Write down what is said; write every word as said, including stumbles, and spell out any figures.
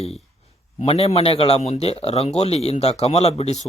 ಮನೆ ಮನೆಗಳ ಮುಂದೆ ರಂಗೋಲಿಯಿಂದ ಕಮಲ ಬಿಡಿಸುವ.